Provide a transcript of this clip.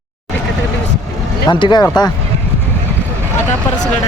आणि ते काय करता? आता परसगड.